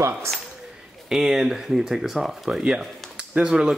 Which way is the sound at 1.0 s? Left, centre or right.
Centre.